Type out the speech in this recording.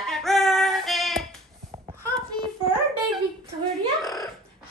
Happy birthday, Victoria.